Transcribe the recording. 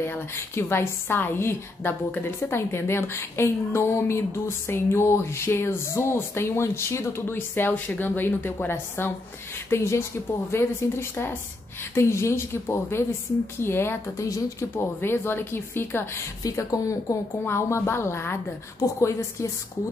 Dela, que vai sair da boca dele. Você está entendendo? Em nome do Senhor Jesus, tem um antídoto dos céus chegando aí no teu coração. Tem gente que por vezes se entristece. Tem gente que por vezes se inquieta, tem gente que por vezes, olha, que fica com a alma abalada por coisas que escuta.